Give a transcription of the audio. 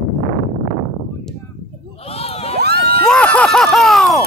Whoa!